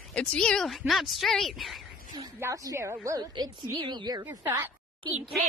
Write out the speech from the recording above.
It's you, not straight. Y'all share a look. It's you, you're fat f***ing.